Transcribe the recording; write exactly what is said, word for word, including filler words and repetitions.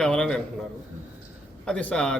కావాలని అంటున్నారు. అది స-